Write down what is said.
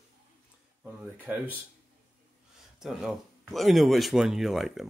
One of the cows. Don't know. Let me know which one you like the